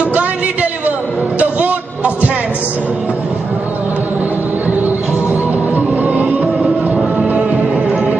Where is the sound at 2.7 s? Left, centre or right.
Right.